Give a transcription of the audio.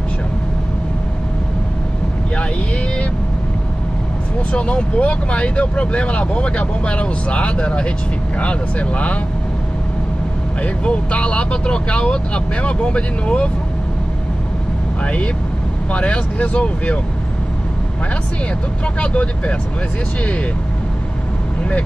Chama. E aí funcionou um pouco, mas aí deu problema na bomba, que a bomba era usada, era retificada, sei lá. Aí voltar lá para trocar a mesma bomba de novo. Aí parece que resolveu. Mas assim, é tudo trocador de peça. Não existe um